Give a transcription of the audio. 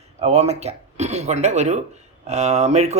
ഓമയ്ക്ക കൊണ്ട് ഒരു മെഴുക്ക്.